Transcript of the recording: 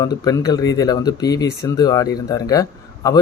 வந்து பெண்கள் ரீதியில் வந்து PV சிந்து ஆடி இருந்தாருங்க. அவர்.